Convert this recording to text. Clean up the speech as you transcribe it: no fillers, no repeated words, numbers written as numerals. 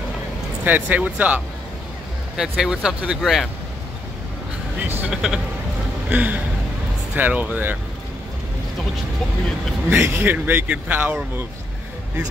Ted, say what's up. Ted, say what's up to the gram. Peace. It's Ted over there. Don't you put me in there. Making power moves. He's